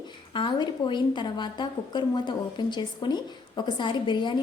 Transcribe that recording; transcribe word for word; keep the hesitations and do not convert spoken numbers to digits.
ఆవిరిపోయిన తర్వాత కుక్కర్ మూత ఓపెన్ చేసుకుని ఒకసారి బిర్యానీ.